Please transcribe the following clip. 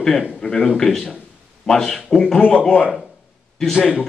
Tempo, reverendo Christian. Mas concluo agora dizendo.